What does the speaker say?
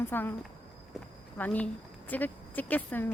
영상 많이 찍겠습니다.